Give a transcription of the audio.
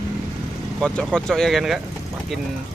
Kocok-kocok ya kan Kak, makin.